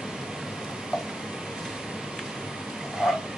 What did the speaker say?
(no speech)